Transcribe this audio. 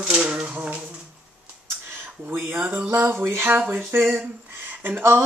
Home. We are the love we have within, and all.